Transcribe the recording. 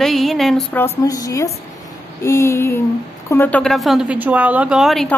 Aí, né, nos próximos dias. E como eu tô gravando vídeo aula agora, então.